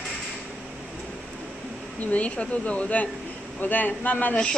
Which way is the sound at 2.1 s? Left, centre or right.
Left.